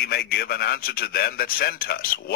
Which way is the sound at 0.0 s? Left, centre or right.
Left.